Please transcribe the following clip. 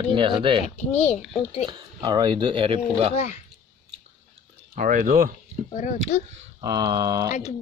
Chutney ase de. Aro etu eri puga. Aro etu.